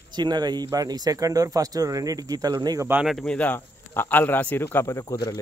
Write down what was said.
చిన్నగా ఈ second door first door రెండింటి గీతలు ఉన్నాయి. ఇక బానట్ మీద వాళ్ళు రాసిరు, కాకపోతే కుదరలేదు.